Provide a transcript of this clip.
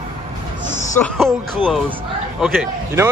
So close. Okay, you know what?